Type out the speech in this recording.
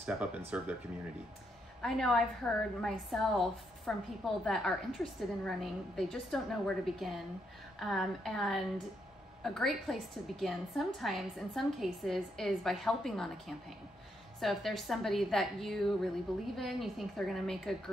Step up and serve their community. I know I've heard myself from people that are interested in running, they just don't know where to begin. And a great place to begin sometimes, in some cases, is by helping on a campaign. So if there's somebody that you really believe in, you think they're going to make a